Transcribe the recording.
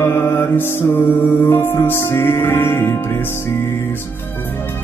E sofro se preciso for.